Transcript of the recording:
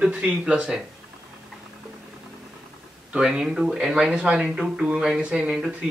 3 plus n, तो n into n minus 1 into 2 minus n into 3।